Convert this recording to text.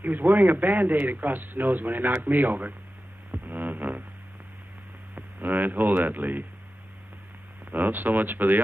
He was wearing a Band-Aid across his nose when he knocked me over. Uh-huh. All right, hold that, Lee. Well, so much for the